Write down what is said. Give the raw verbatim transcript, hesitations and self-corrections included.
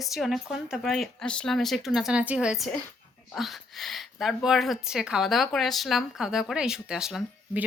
এসছি অনেকক্ষণ, তারপরে আসলাম, এসে একটু নাচানাচি হয়েছে, তারপর হচ্ছে খাওয়া দাওয়া করে আসলাম, খাওয়া দাওয়া করে এই শুতে আসলাম। ভিডিও।